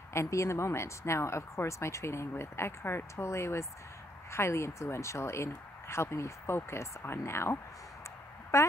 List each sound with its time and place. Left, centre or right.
0.1 s a woman's voice: left